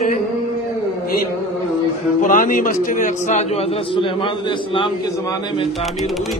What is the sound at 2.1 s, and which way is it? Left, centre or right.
A man's voice, left.